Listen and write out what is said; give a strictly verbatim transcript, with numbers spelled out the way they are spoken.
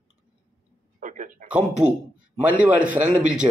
Okay స్వామి. కంపు. మళ్ళీ వాడి ఫ్రెండ్ పిలిచాడు.